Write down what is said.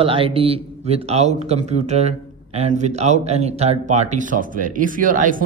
ID without computer and without any third-party software. If your iPhone